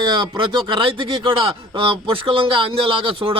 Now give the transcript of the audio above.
ప్రతి ఒక్క రైతుకి కూడా పుష్కలంగా అందేలాగా చూడాలి.